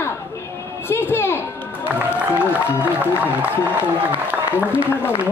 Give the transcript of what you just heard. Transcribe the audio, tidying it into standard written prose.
谢谢。三位姐妹非常的谦卑哈，我们可以看到。